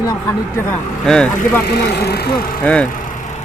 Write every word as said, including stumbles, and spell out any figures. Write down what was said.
খানির টাকা। হ্যাঁ। আজকে বাকি নাই, বুঝছো? হ্যাঁ।